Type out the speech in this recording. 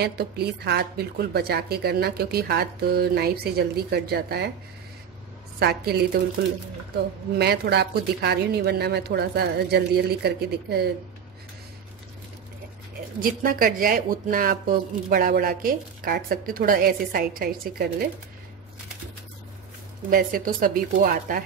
तो प्लीज़ हाथ बिल्कुल बचा के करना, क्योंकि हाथ नाइफ से जल्दी कट जाता है साग के लिए तो बिल्कुल। तो मैं थोड़ा आपको दिखा रही हूँ, नहीं वरना मैं थोड़ा सा जल्दी जल्दी करके जितना कट जाए उतना आप बड़ा बड़ा के काट सकते हो। थोड़ा ऐसे साइड साइड से कर ले, वैसे तो सभी को आता है।